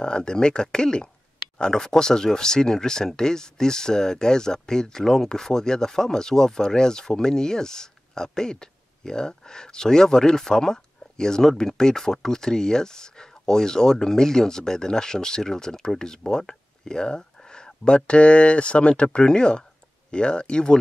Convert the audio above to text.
And they make a killing. And of course, as we have seen in recent days, these guys are paid long before the other farmers who have arrears for many years are paid. Yeah. So you have a real farmer, he has not been paid for 2-3 years, or is owed millions by the National Cereals and Produce Board. Yeah. But some entrepreneur, yeah, evil.